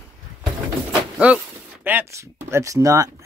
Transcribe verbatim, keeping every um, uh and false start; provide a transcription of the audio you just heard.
Oh, that's, that's not.